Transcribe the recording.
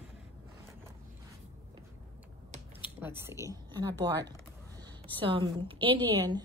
Let's see. And I bought some Indian